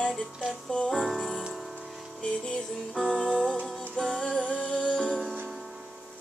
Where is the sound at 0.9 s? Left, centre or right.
Centre.